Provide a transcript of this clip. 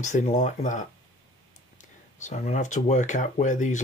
Something like that. So I'm going to have to work out where these